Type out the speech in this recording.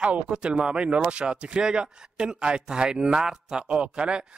Uu ku tilmaamay nolosha Tigreega in ay tahay naarta oo kale.